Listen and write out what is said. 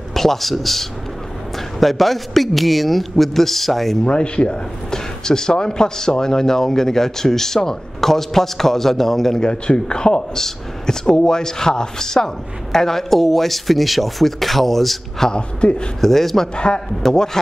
Pluses. They both begin with the same ratio. So sine plus sine, I know I'm going to go to sine. Cos plus cos, I know I'm going to go to cos. It's always half sum. And I always finish off with cos half diff. So there's my pattern. Now what